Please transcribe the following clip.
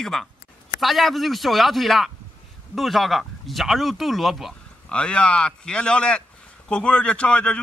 个嘛，咱家不是有小羊腿了，弄上个羊肉炖萝卜。哎呀，天凉了，火锅儿就吃一点。